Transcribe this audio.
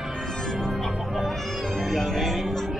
You got Amy?